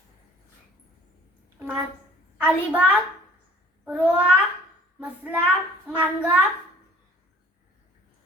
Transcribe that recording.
Alibag, Roha, Mhasla, Mangaon.